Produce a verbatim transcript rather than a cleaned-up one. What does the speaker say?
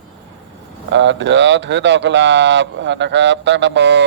อ่าเดี๋ยวถือดอกกุหลาบนะครับ ตั้งนะโม